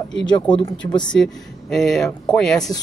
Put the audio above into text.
E de acordo com o que você conhece.